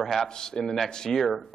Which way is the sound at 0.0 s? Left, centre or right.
Centre.